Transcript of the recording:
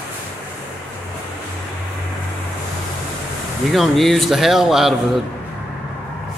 You're gonna use the hell out of a